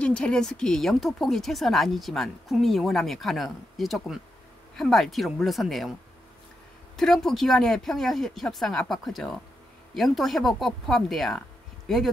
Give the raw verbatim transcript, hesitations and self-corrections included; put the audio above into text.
젤렌스키 영토 포기 최선 아니지만 국민이 원하면 가능. 이제 조금 한 발 뒤로 물러섰네요. 트럼프 귀환의 평화협상 압박 커져. 영토 회복 꼭 포함돼야. 외교.